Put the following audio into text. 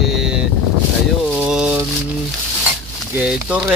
Ayun. Gatorade.